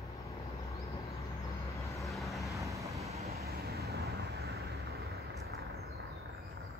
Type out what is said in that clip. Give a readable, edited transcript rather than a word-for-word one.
(no speech)